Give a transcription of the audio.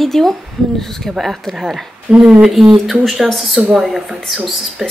Video, men nu så ska jag bara äta det här. Nu i torsdags så var jag faktiskt hos.